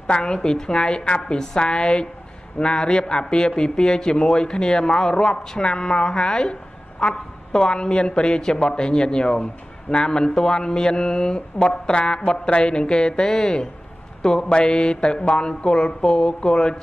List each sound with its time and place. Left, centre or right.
0.1 s a woman's voice: left